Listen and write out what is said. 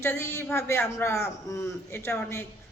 ভাবে আমরা এটা অনেক।